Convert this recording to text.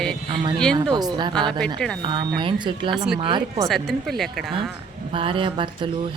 ఆ మనీ మనకు వస్తుందా ఏందో అలా రాదని ఆ పెట్టాడనమాట. మైండ్ సెట్లలో అసలకి మారిపోతుంది. సత్తెనపల్లి ఎక్కడ? భార్యాభర్తలు.